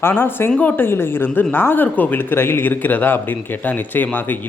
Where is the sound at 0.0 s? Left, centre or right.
Left.